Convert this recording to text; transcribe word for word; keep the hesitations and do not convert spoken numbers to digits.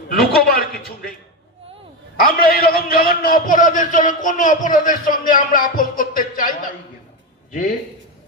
লুকোবার কিছু নেই। আমরা এরকম জঘন্য অপরাধের সঙ্গে, কোনো অপরাধের সঙ্গে আমরা আপোষ করতে চাই না। যে।